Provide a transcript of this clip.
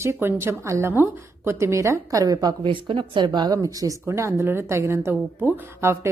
కొంచెం అల్లము, కొత్తిమీర, కరివేపాకు వేసుకొని ఒకసారి బాగా మిక్స్ చేసుకోండి. అందులోనే తగినంత ఉప్పు, హాఫ్.